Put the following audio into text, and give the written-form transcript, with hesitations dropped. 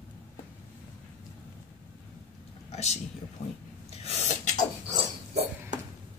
I see your point.